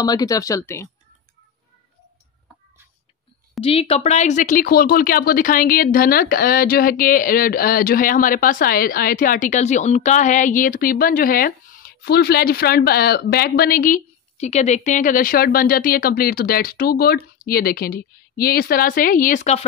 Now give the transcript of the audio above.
कमर की तरफ चलते हैं जी। कपड़ा एग्जैक्टली खोल खोल के आपको दिखाएंगे। ये धनक जो है कि जो है हमारे पास आए थे आर्टिकल्स, ये उनका है। ये तकरीबन जो है full fledge front back बनेगी, ठीक है। देखते हैं कि अगर शर्ट बन जाती है कंप्लीट तो that's to good. ये देखें जी, ये इस तरह से ये इसका।